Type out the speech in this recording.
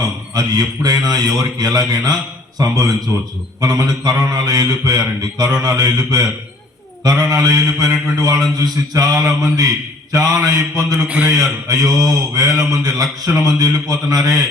అది ఎప్పుడైనా ఎవరికి ఎలాగైనా సంభవించవచ్చు. కొంతమంది కరోనాలో వెళ్ళిపోయారండి. కరోనాలో వెళ్ళిపోయారు. కరోనాలో వెళ్ళిపోయినటువంటి వాళ్ళని చూసి చాలా మంది చాలా ఇబ్బందులకు గురయ్యారు. అయ్యో, వేల మంది లక్షల మంది వెళ్ళిపోతున్నారే.